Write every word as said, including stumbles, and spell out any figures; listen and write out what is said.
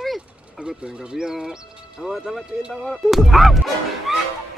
Agotenga buya. Abata batindagora.